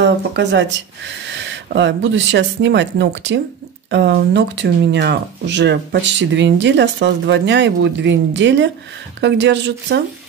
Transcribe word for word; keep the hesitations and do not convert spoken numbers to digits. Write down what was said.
Показать. Буду сейчас снимать ногти. Ногти у меня уже почти две недели, осталось два дня и будет две недели, как держатся.